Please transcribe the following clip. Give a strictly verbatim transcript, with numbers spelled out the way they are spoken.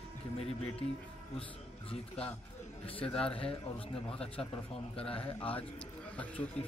कि मेरी बेटी उस जीत का हिस्सेदार है और उसने बहुत अच्छा परफॉर्म करा है। आज बच्चों की।